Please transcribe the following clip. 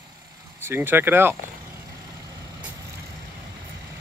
So you can check it out.